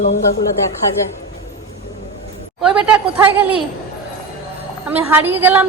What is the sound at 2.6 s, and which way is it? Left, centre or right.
A woman's voice, centre.